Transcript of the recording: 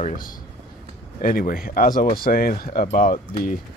Anyway, as I was saying about the